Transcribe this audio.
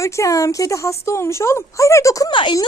Görkem, kedi hasta olmuş oğlum. Hayır hayır, dokunma, elini.